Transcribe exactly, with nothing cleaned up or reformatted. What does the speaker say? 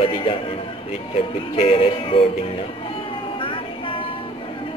Padilla and Richard Gutierrez boarding na.